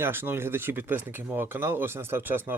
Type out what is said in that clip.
Шановні глядачі, підписники мого каналу, ось настав час.